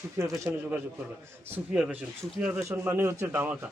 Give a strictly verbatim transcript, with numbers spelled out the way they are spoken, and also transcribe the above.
সুফিয়া ফ্যাশনে যোগাযোগ করবেন। সুফিয়া ফ্যাশন, সুফিয়া ফ্যাশন মানে হচ্ছে ধামাকা।